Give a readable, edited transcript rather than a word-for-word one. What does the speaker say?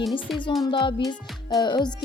Yeni sezonda biz Özge.